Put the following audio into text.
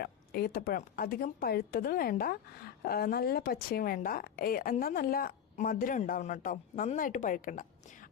ഏത്തപ്പഴം അധികം പഴുത്തതും വേണ്ട, നല്ല പച്ചയും വേണ്ട, എന്നാൽ നല്ല മധുരം ഉണ്ടാവണം കേട്ടോ, നന്നായിട്ട് പഴുക്കണ്ട.